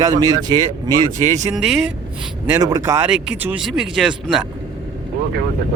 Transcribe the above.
కాదు, మీరు చేసింది నేను ఇప్పుడు కారు ఎక్కి చూసి మీకు చేస్తున్నా. Okay okay.